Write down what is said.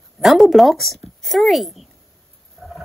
Numberblocks 3.